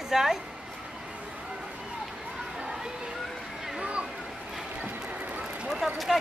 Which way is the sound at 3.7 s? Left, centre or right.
Right.